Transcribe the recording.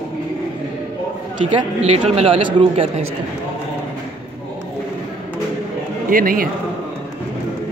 ठीक है, lateral मेलियोलस groove कहते हैं इसको। ये नहीं है।